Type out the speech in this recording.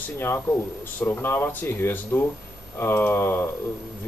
Si nějakou srovnávací hvězdu.